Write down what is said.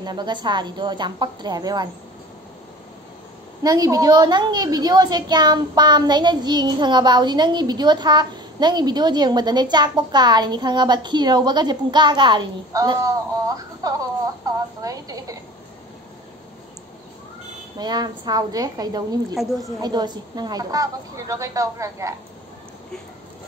ꯅꯕꯒ ꯁꯥꯔꯤꯗꯣ ꯌꯥꯝ ꯄꯛꯇ꯭ꯔꯦ ꯍꯥꯏꯕꯩ ꯋꯥꯅꯤ। ꯅꯪꯒꯤ ꯚꯤꯗꯤꯑꯣꯁꯦ ꯀꯌꯥꯝ ꯄꯥꯝꯅ ꯑꯩꯅ ꯌꯦꯡꯉꯤ ꯈꯪꯉꯕ? ꯍꯧꯖꯤꯛ ꯅꯪꯒꯤ ꯚꯤꯗꯤꯑꯣ ꯌꯦꯡꯕꯗꯅꯦ ꯆꯥꯛꯄ ꯀꯥꯔꯤꯅꯤ ꯈꯪꯉꯕ? ꯈꯤꯔꯧꯕꯒꯁꯦ ꯄꯨꯡꯀꯥ ꯀꯥꯔꯤꯅꯤ। ꯃꯌꯥꯝ ꯁꯥꯎꯗ꯭ꯔꯦ, ꯀꯩꯗꯧꯅꯤ ꯍꯧꯖꯤꯛ? ꯍꯥꯏꯗꯣꯛꯑꯁꯤ, ꯍꯥꯏꯗꯣꯛꯑꯁꯤ, ꯅꯪ ꯍꯥꯏꯗꯣꯛꯑꯣ। ꯑꯀꯥꯕ ꯈꯤꯔꯗꯣ ꯀꯩ ꯇꯧꯈ꯭ꯔꯒꯦ?